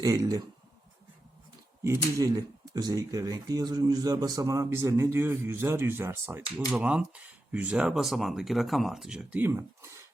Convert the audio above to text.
750. Özellikle renkli yazıyorum yüzler basamağına. Bize ne diyor? Yüzer yüzer say diyor. O zaman yüzer basamağındaki rakam artacak, değil mi?